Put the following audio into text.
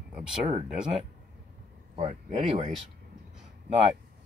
Absurd, doesn't it? But anyways, not.